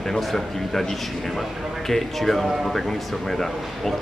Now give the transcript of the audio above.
Le nostre attività di cinema che ci vedono protagonisti ormai da oltre